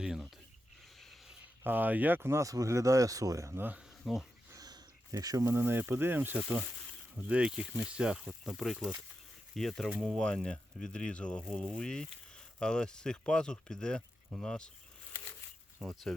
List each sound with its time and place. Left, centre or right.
0.9 s a sound: centre
1.6 s speech: right
4.0 s speech: centre
4.5 s a sound: right
5.5 s speech: right; by 14.7 s centre
15.8 s speech: centre